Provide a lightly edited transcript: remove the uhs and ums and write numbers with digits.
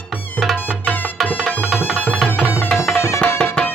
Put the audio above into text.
(no speech)